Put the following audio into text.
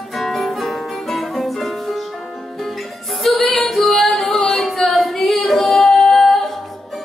Subindo à noite a avenida.